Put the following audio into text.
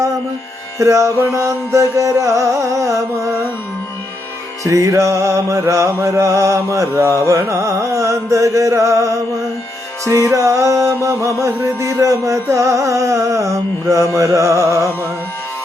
രാവണാന്തക രാമ. ശ്രീരാമ രാമ രാമ രാവണാന്തക രാമ. ശ്രീരാമ മമ ഹൃദി രമതാം രാമ രാമ.